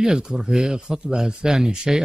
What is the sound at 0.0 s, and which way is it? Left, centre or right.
Speech, centre.